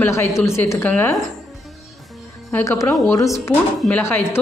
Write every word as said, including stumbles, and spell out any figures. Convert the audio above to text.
மிளகாய்த்தூள் சேர்த்துக்கோங்க. அதுக்கப்புறம் ஒரு ஸ்பூன் மிளகாய்த்தூள்.